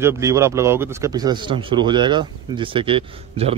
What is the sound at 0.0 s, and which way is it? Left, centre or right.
A man's voice, centre.